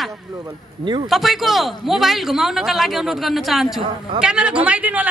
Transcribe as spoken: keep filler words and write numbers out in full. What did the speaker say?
तपाईँको मोबाइल घुमाउनका लागि अनुरोध गर्न चाहन्छु। क्यामेरा घुमाइदिनु होला।